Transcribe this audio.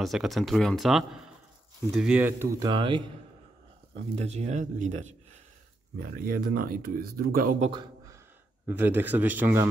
Jest taka centrująca. Dwie tutaj. Widać je? Widać. W miarę jedna i tu jest druga obok. Wydech sobie ściągamy.